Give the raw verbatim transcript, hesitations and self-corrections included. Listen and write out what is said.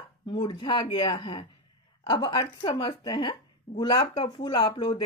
मुरझा गया है। अब अर्थ समझते हैं। गुलाब का फूल आप लोग।